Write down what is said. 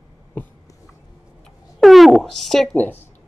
Ooh, sickness.